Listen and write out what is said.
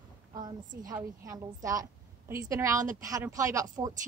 See how he handles that. But he's been around the pattern probably about 14